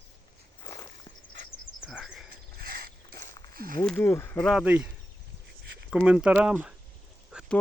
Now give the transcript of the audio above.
Так. Буду радий коментарам, хто.